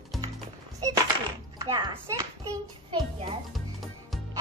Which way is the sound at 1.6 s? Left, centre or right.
Centre.